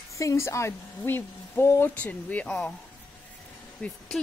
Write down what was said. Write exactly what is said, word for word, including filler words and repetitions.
Things I we bought and we are we've cleaned.